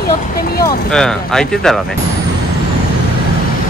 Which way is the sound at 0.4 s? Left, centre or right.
Left.